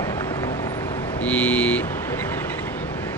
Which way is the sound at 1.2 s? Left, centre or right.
Centre.